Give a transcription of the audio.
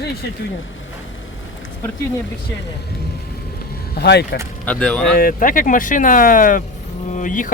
Ще тюнінг. Спортивні облегчення. Гайка. А де вона? Так як машина їхала.